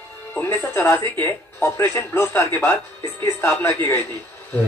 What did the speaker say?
1984 के operation blue star के बाद इसकी स्थापना की गई थी।